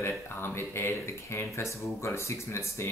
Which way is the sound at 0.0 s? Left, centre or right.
Left.